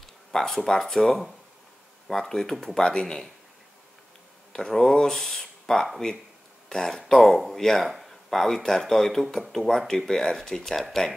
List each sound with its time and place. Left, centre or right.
0.3 s speech: centre
4.5 s speech: centre
5.4 s a sound: centre
6.7 s speech: centre
8.3 s speech: centre